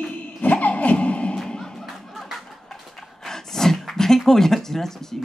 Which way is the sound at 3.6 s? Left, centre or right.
Centre.